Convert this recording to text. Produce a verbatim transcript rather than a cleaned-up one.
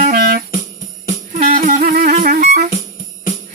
(no speech)